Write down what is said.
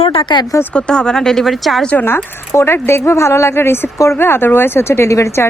টাকা অ্যাডভান্স করতে হবে না, ডেলিভারি চার্জও না। প্রোডাক্ট দেখবে, ভালো লাগলে রিসিভ করবে, আদারওয়াইজ হচ্ছে ডেলিভারি চার্জ।